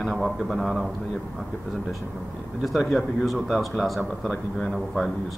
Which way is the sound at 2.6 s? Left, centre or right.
Centre.